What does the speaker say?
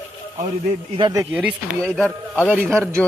और इधर देखिए रिस्क भी है, इधर अगर इधर जो।